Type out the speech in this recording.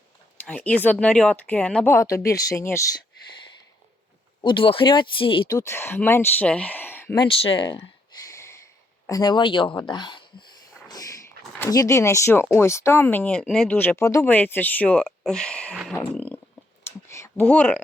Із однорядки набагато більше, ніж у двохрядці, і тут менше гнила ягода. Єдине, що ось там мені не дуже подобається, що бугор.